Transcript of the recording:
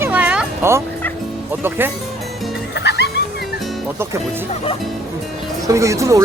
봐요? 어? 어떻게? 어떻게 보지? 그럼 이거 유튜브에.